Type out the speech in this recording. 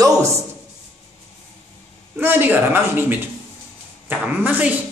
Ghost. Nein, Digga, da mache ich nicht mit. Da mache ich.